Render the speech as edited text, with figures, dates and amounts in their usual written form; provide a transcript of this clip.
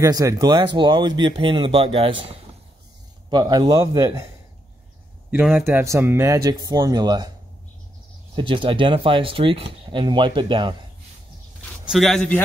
Like I said, glass will always be a pain in the butt, guys. But I love that you don't have to have some magic formula to just identify a streak and wipe it down. So guys, if you